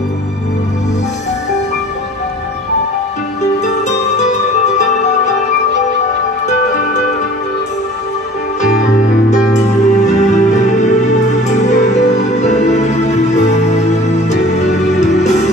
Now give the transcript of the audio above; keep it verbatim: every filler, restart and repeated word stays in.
(no speech)